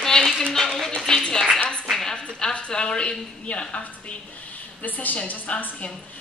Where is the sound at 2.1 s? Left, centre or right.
Left.